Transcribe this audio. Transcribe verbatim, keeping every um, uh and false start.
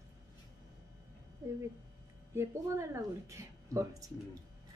여기 얘 뽑아달라고 이렇게 벌어져. 음.